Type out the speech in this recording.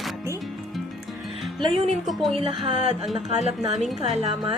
Layunin ko pong ilahad ang nakalap naming kaalaman.